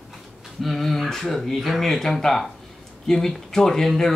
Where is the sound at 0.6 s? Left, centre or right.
Centre.